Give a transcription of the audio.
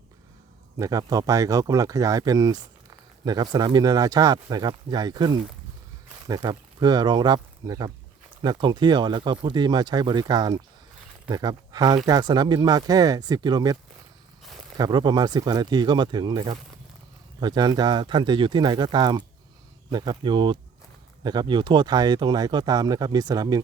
นะครับต่อไปเขากำลังขยายเป็น นะครับสนามบินนานาชาตินะครับใหญ่ขึ้น นะครับเพื่อรองรับนะครับ นักท่องเที่ยวแล้วก็ผู้ที่มาใช้บริการ นะครับห่างจากสนามบินมาแค่ 10 กิโลเมตร ขับรถประมาณ 10 กว่านาทีก็มาถึงนะครับ เพราะฉะนั้นท่านจะอยู่ที่ไหนก็ตาม นะครับอยู่ นะครับอยู่ทั่วไทยตรงไหนก็ตามนะครับมีสนามบิน